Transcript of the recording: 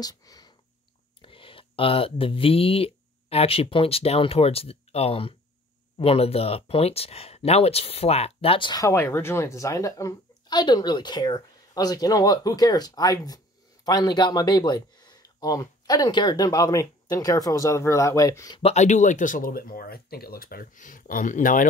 The V actually points down towards one of the points. Now it's flat. That's how I originally designed it. I didn't really care. I was like, you know what? Who cares? I finally got my Beyblade. I didn't care. It didn't bother me. Didn't care if it was ever that way. But I do like this a little bit more. I think it looks better. Now I know.